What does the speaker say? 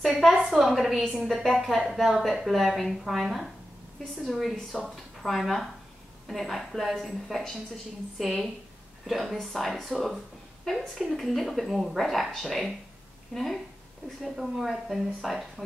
So first of all, I'm going to be using the Becca Velvet Blurring Primer. This is a really soft primer and it like blurs imperfections, as you can see. I put it on this side, it sort of made my skin look a little bit more red actually, you know? It looks a little bit more red than this side.